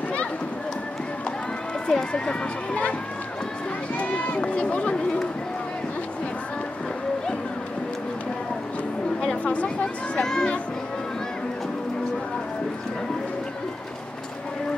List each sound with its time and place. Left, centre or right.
1.9 s speech: left
4.0 s run: left
9.4 s speech: left
10.2 s speech: centre